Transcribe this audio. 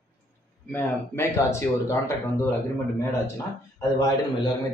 Make ஆச்சு, ஒரு contract வந்து ஒரு அக்ரிமெண்ட் மேட் ஆச்சுன்னா அது வாய்டு நம்ம எல்லாருக்குமே.